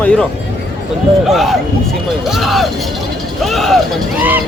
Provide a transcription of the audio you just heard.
Hero, cinema hero.